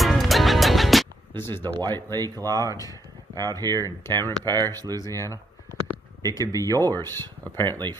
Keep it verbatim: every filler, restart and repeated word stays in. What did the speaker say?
This is the White Lake Lodge out here in Cameron Parish, Louisiana. It could be yours, apparently.